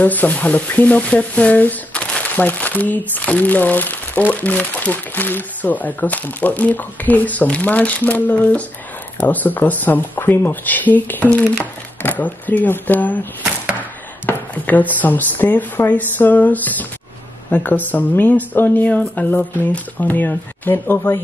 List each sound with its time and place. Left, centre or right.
0.0 s speech: left
13.4 s chopping: centre
14.2 s speech: left